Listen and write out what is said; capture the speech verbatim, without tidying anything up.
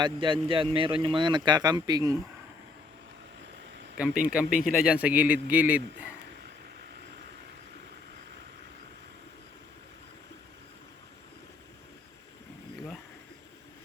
At dyan, dyan, meron yung mga nagkakamping. Camping-camping sila dyan sa gilid-gilid. Di ba?